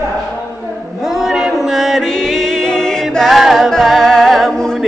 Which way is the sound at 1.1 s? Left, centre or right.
Centre.